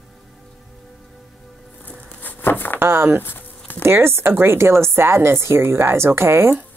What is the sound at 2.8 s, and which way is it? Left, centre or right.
Speech, right.